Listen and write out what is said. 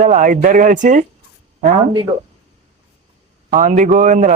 ఇద్దరు కలిసి on the go. On the go.